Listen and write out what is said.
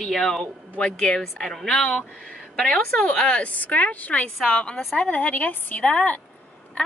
What gives? I don't know. But I also scratched myself on the side of the head. You guys see that? I